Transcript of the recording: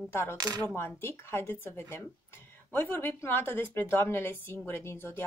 Tarotul romantic. Haideți să vedem. Voi vorbi prima dată despre doamnele singure din zodia.